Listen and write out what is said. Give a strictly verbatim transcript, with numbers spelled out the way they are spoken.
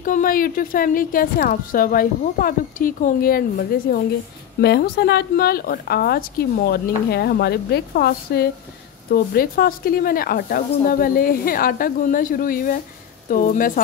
My YouTube family, कैसे हैं आप सब? I hope आप लोग ठीक होंगे एंड मज़े से होंगे। मैं हूं सना अजमल और आज की मॉर्निंग है हमारे ब्रेकफास्ट से। तो ब्रेकफास्ट के लिए मैंने आटा गूंदा, पहले आटा गूंदना शुरू हुई मैं तो मैं।